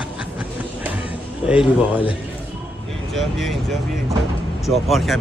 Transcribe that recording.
خیلی باحاله. اینجا بیا، اینجا بیا، اینجا. جا پارک هم.